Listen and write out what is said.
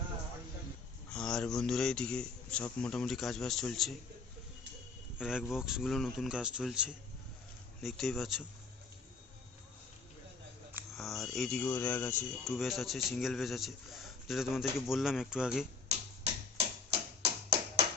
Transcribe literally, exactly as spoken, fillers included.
আর বন্ধুরা, এইদিকে সব মোটামুটি কাজ বাজ চলছে, র্যাক বক্সগুলো নতুন কাজ চলছে, দেখতেই পাচ্ছ। আর এইদিকেও র্যাক আছে, টু বেস আছে, সিঙ্গেল বেস আছে, যেটা তোমাদেরকে বললাম একটু আগে।